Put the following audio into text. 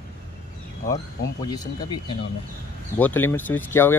और home position का भी एन ऑन है। Both limit switch क्या हो गया?